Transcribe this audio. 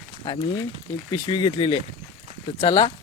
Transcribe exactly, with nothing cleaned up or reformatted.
आणि एक पिशवी घेतलेली आहे. तर चला.